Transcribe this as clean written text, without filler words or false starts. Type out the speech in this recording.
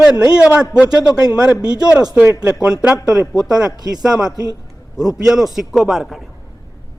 નહીં અવાજ પહોંચે તો કંઈક મારે બીજો રસ્તો. એટલે કોન્ટ્રાક્ટરે પોતાના ખિસ્સામાંથી રૂપિયાનો સિક્કો બહાર કાઢ્યો.